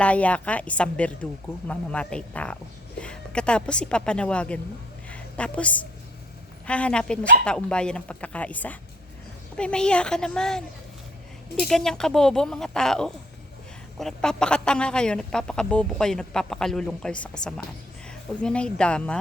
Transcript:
Malaya ka, isang berdugo, mamamatay tao. Pagkatapos ipapanawagan mo. Tapos, hahanapin mo sa taong bayan ng pagkakaisa. Abay, mahiya ka naman. Hindi ganyang kabobo mga tao. Kung nagpapakatanga kayo, nagpapakabobo kayo, nagpapakalulong kayo sa kasamaan, huwag nyo na idamay.